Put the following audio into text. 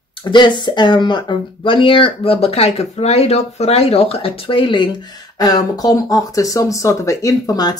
Dus wanneer we bekijken vrijdag, een tweeling komt achter some sort of informatie.